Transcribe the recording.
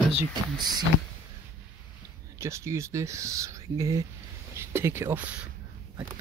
As you can see, just use this thing here to take it off like